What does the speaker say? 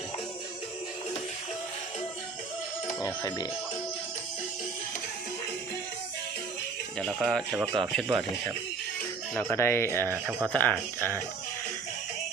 ไฟเบรก เดี๋ยวเราก็จะประกอบชุดบอร์ดนี้ครับ เราก็ได้ทำความสะอาด